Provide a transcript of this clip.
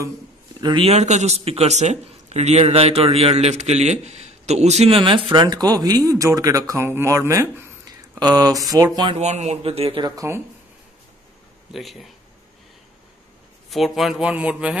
Rear का जो speakers है, रियर राइट और रियर लेफ्ट के लिए, तो उसी में मैं फ्रंट को भी जोड़ के रखा हूँ और मैं 4.1 मोड पे दे के रखा हूँ। देखिए 4.1 मोड में है।